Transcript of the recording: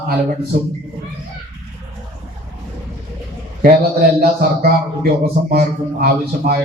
അലവൻസും കേരളത്തിലെ എല്ലാ സർക്കാർ ഉദ്യോഗസ്ഥന്മാർക്കും ആവശ്യമായ.